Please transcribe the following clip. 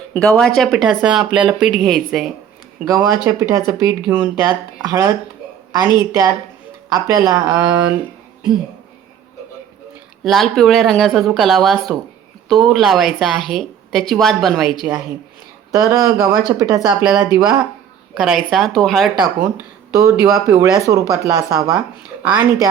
गव्हाच्या पिठाचं आपल्याला पीठ घ्यायचं आहे. गव्हाच्या पिठाचं पीठ घेऊन त्यात हळद आणि त्यात आपल्याला लाल पिवळ्या रंगाचा जो कलावा असतो तो लावायचा आहे, त्याची वात बनवायची आहे. तर गव्हाच्या पिठाचा आपल्याला दिवा करायचा, तो हळद टाकून तो दिवा पिवळ्या स्वरूपातला असावा आणि त्या.